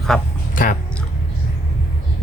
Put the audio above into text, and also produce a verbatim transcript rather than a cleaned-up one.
ครับ ครับ